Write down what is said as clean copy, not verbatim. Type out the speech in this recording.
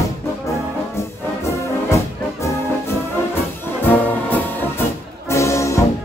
(no speech)